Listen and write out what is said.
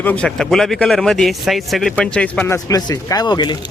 बघू शकता, गुलाबी कलर मध्ये, साईज सगळी 45-50 प्लस आहे. काय भाव गेले?